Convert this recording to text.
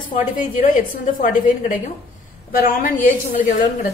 45 0 x வந்து 45 கிடைக்கும். அப்போ ராமன் ஏஜ் உங்களுக்கு எவ்வளோன்னு கிடைக்கும்.